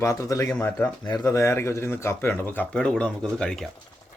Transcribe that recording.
പാത്രത്തിലേക്ക് മാറ്റാം. നേരത്തെ തയ്യാറാക്കി വെച്ചിരിക്കുന്ന കപ്പയുണ്ട്. അപ്പോൾ കപ്പയുടെ കൂടെ നമുക്കത് കഴിക്കാം.